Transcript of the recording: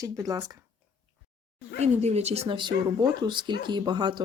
Будь ласка. І не дивлячись на всю роботу, скільки її багато.